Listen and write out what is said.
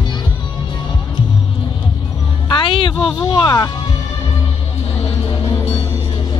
Aí, vovô!